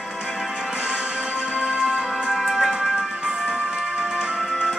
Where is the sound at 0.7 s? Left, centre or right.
Right.